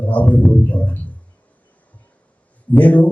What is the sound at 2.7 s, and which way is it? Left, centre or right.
Speech, left.